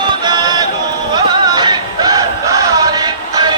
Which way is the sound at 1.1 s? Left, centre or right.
Centre.